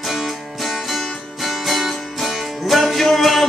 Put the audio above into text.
Wrap your arms.